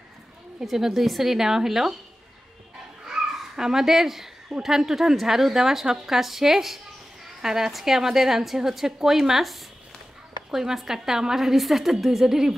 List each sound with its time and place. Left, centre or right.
0.7 s a woman's voice: centre
3.1 s cat: centre
4.6 s a woman's voice: centre